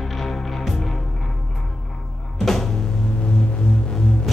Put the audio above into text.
(no speech)